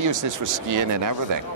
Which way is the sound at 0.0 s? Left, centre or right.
Right.